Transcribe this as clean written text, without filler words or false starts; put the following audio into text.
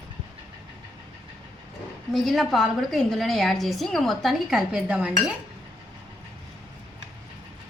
మిగిలిన పాలు కూడా ఇందులోనే యాడ్ చేసి ఇంకా మొత్తానికి కలిపేద్దామండి.